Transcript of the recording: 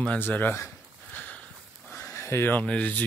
Mənzərə heyran edici.